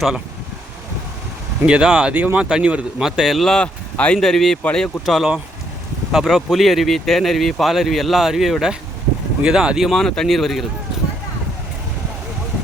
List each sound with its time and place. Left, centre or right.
1.6 s speech: centre
2.1 s speech: right; by 3.7 s centre
3.9 s speech: centre
4.2 s speech: centre
5.0 s speech: centre
10.0 s speech: centre